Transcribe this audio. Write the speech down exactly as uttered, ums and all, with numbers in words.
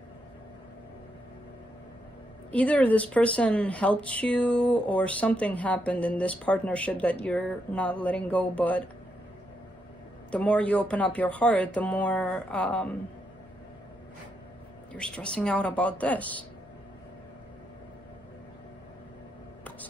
Either this person helped you or something happened in this partnership that you're not letting go, but the more you open up your heart, the more um, you're stressing out about this.